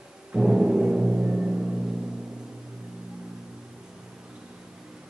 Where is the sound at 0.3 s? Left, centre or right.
Centre.